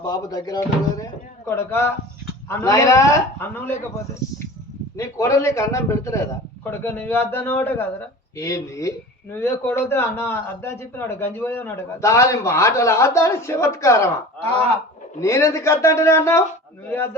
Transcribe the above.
బాబు దగ్గర ఆటోలోనే. కొడక, నాయనా. అన్నం లేకపోతే. నీ కోడలు నీకు అన్నం పెడతలేదా? కొడక, నువ్వే అద్దన్నవాట కదరా. ఏంది? నువ్వే కొడతే అన్న అద్దా చెప్పినాడు, గంజి పోయి అన్నాడు కదా. దాని మాటలా, దాని చమత్కారమా? నేనెందుకు అద్దంటేనే అన్నావు? నువ్వే అద్ద.